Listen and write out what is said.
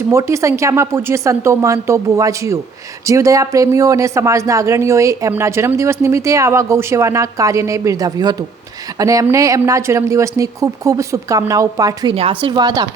મોટી સંખ્યામાં પૂજ્ય સંતો, મહંતો, ભુવાજીઓ, જીવદયા પ્રેમીઓ અને સમાજના અગ્રણીઓએ એમના જન્મદિવસ નિમિત્તે આવા ગૌસેવાના કાર્યને બિરદાવ્યું હતું અને એમને એમના જન્મદિવસની ખૂબ ખૂબ શુભકામનાઓ પાઠવીને આશીર્વાદ આપ્યા.